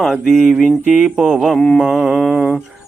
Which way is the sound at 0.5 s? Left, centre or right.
Right.